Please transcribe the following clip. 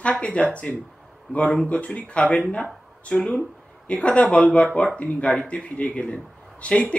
থাকে যাচ্ছেন? গরম কচুরি খাবেন না? চলুন। একথা বলবার পর তিনি গাড়িতে ফিরে গেলেন। সেই।